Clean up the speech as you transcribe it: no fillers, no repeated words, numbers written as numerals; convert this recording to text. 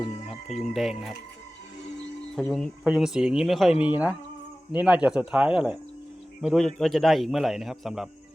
งครับพยุงแดงนะครับ พยุงสีอย่างนี้ไม่ค่อยมีนะ นี่น่าจะสุดท้ายแล้วแหละ ไม่รู้ว่าจะได้อีกเมื่อไหร่นะครับสำหรับ